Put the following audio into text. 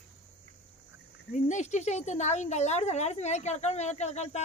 ಇನ್ನ ಇಷ್ಟಿಷ್ಟ ಐತೆ, ನಾವು ಹಿಂಗೆ ಅಳ್ಳಾಡ್ಸಿ ಅಳ್ಳಾಡ್ಸಿ ಮೇಲೆ ಕೆಳ್ಕೊಂಡು ಮೇಲೆ ಕೆಳ್ಕೊಳ್ತಾ.